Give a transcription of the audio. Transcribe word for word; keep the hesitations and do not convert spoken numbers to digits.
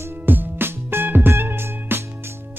(no speech)